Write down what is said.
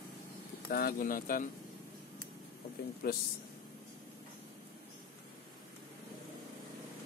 Kita gunakan obeng plus.